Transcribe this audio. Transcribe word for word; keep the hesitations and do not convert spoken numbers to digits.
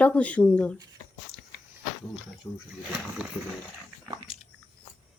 খুব সুন্দর। চৌসা চৌসা ঠাকুর।